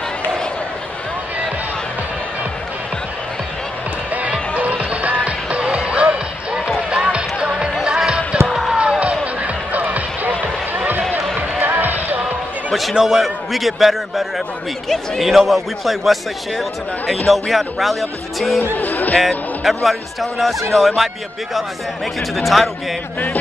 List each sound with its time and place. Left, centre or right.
4.6 s music: right
8.5 s music: centre
9.2 s music: right
11.6 s music: right
12.7 s speech: centre
18.6 s music: left
19.1 s speech: centre
22.3 s speech: centre